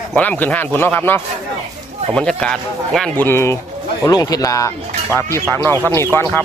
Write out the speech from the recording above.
หมอลำขึ้นห้านพุ่นเนาะครับเนาะ เอาบรรยากาศงานบุญพ่อลุงทิดลาฝากพี่ฝากน้องซ้ำนี้ก่อนครับ